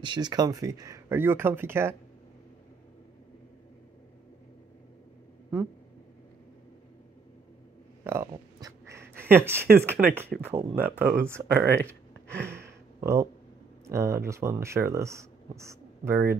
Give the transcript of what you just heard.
She's comfy. Are you a comfy cat? Hmm? Oh. Yeah, she's gonna keep holding that pose. Alright. Well, just wanted to share this. It's very